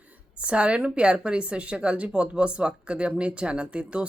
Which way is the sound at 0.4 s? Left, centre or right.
Right.